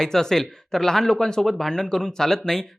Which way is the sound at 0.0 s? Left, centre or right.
Centre.